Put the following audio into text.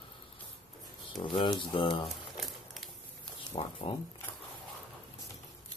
So there's the smartphone.